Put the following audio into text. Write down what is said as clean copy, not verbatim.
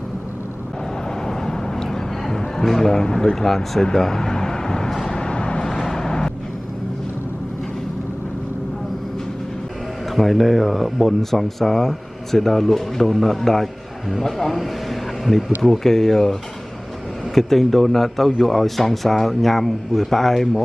នេះឡានដូចឡានសេដាថ្ងៃនេះបុណ្យសង្សារសេដាលក់ដូណាត់ដាច់នេះពីព្រោះគេទិញដូណាត់ទៅយកឲ្យសង្សារញ៉ាំវាផ្អែម។